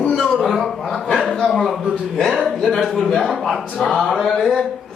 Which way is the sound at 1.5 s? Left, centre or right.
Centre.